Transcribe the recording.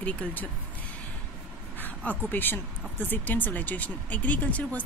Agriculture occupation of the Egyptian civilization. Agriculture was